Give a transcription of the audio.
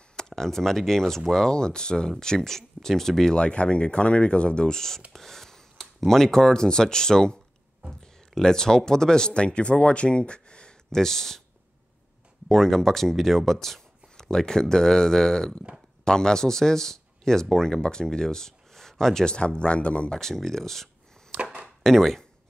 And thematic game as well. It's seems to be like having economy because of those money cards and such. So let's hope for the best. Thank you for watching this boring unboxing video, but like the Tom Vasel says, he has boring unboxing videos. I just have random unboxing videos. Anyway.